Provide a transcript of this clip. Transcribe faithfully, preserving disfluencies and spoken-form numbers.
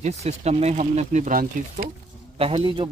जिस सिस्टम में हमने अपनी ब्रांचेज को पहली जो।